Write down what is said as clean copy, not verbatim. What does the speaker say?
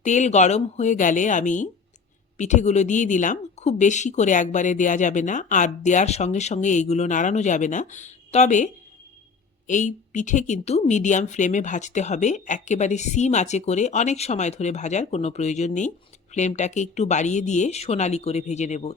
তেল গরম হয়ে গেলে আমি পিঠেগুলো দিয়ে দিলাম। খুব বেশি করে একবারে দেয়া যাবে না, আর দেওয়ার সঙ্গে সঙ্গে এইগুলো নাড়ানো যাবে না। তবে এই পিঠে কিন্তু মিডিয়াম ফ্লেমে ভাজতে হবে, একেবারে সিম আঁচে করে অনেক সময় ধরে ভাজার কোনো প্রয়োজন নেই। ফ্লেমটাকে একটু বাড়িয়ে দিয়ে সোনালি করে ভেজে নেব।